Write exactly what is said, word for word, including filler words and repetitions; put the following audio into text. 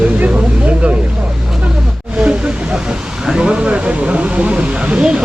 심장이에요.